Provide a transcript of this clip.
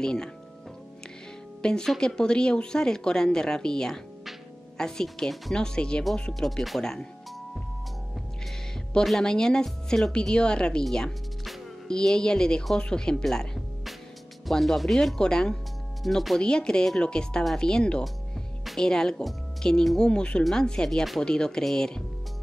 Pensó que podría usar el Corán de Rabia, así que no se llevó su propio Corán. Por la mañana se lo pidió a Rabia y ella le dejó su ejemplar. Cuando abrió el Corán, no podía creer lo que estaba viendo. Era algo que ningún musulmán se había podido creer.